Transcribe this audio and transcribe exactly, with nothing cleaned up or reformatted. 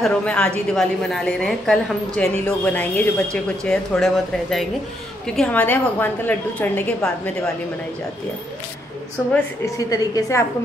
घरों में आज ही दिवाली मना ले रहे हैं, कल हम जैनी लोग बनाएंगे, जो बच्चे कुच्चे हैं थोड़े बहुत रह जाएंगे, क्योंकि हमारे यहाँ भगवान का लड्डू चढ़ने के बाद में दिवाली मनाई जाती है। सो बस इसी तरीके से आपको।